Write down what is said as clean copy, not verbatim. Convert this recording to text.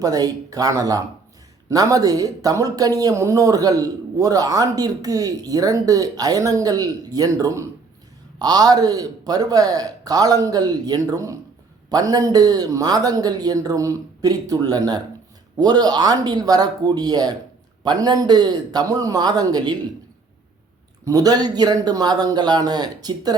இருப்பதை காணலாம். நமது தமிழ்கணிய முன்னோர்கள் ஒரு ஆண்டிற்கு 2 அயனங்கள் என்றும் 6 பருவ காலங்கள் என்றும் 12 மாதங்கள் என்றும் பிரித்துள்ளனர். ஒரு ஆண்டில் வரக்கூடிய 12 தமிழ் மாதங்களில் முதல் 2 மாதங்களான சித்திரை.